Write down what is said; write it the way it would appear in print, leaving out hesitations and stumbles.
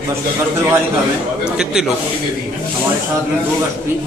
बस प्रभारी था मैं। कितने लोग? हमारे साथ में दो बस थी।